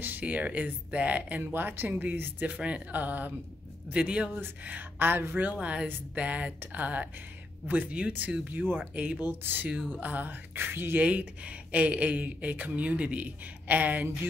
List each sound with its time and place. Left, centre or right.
0.2 s speech: right
1.5 s speech: right
2.4 s speech: right
3.9 s speech: right
4.4 s speech: right
8.5 s speech: right
8.9 s speech: right
9.2 s speech: right
11.0 s speech: right